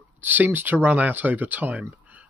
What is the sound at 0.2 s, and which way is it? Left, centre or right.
Speech, right.